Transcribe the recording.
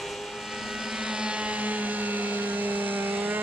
(no speech)